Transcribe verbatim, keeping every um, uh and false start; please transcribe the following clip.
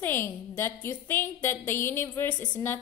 Thing that you think that the universe is not.